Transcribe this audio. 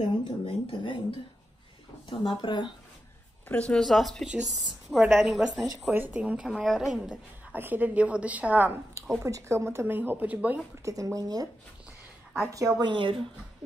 Também, tá vendo? Então dá para os meus hóspedes guardarem bastante coisa. Tem um que é maior ainda. Aquele ali eu vou deixar roupa de cama também, roupa de banho, porque tem banheiro. Aqui é o banheiro.